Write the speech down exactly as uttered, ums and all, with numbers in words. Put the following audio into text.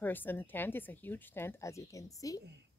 Person tent. It's a huge tent, as you can see.